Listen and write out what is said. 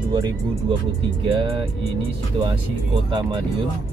2023 ini situasi Kota Madiun.